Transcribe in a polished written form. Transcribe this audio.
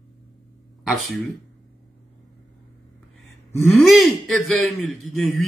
Ap suiv li. Ni Etzer Emile ki gen.